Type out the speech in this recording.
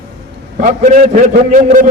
박근혜 대통령으로부터.